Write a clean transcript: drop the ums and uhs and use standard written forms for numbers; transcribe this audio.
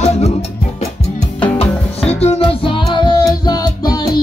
Si tú no sabes bailar.